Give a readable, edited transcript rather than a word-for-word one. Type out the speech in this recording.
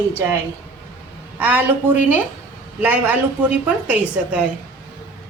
જાય. આ આલુપુરીને લાઈવ આલુપુરી પણ કહી શકાય.